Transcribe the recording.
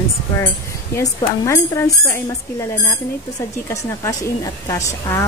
Transfer. Yes po, ang money transfer ay mas kilala natin ito sa GCash na cash in at cash out.